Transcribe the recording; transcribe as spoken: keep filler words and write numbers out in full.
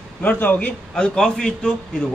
ನೋಡ್ತಾ ಹೋಗಿ, ಅದು ಕಾಫಿ ಇತ್ತು, ಇದು.